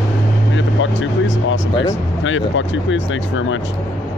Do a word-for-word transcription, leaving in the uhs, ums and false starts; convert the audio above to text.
Can I get the puck too, please? Awesome. Thanks. Pardon? Can I get the puck too, please? Thanks very much.